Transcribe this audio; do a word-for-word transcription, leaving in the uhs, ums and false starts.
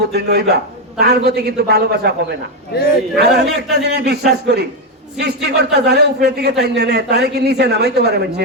অবতীর্ণ হইবা, তার প্রতি কিন্তু ভালোবাসা কমে না। আর আমি একটা জিনিস বিশ্বাস করি, সৃষ্টিকর্তা যারে উপরের দিকে টাইনা নেয় তারে কি নিচে নামাইতে পারে মানুষ?